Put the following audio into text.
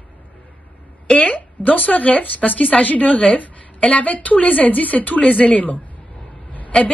Et dans ce rêve, parce qu'il s'agit d'un rêve, elle avait tous les indices et tous les éléments. Ében,